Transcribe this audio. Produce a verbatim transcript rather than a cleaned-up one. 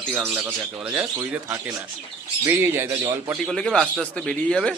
বাংলা কথা যাকে বলা যায়, শরীরে থাকে না, বেরিয়ে যায়। তা জল পটি করলে কি হবে? আস্তে আস্তে বেরিয়ে যাবে।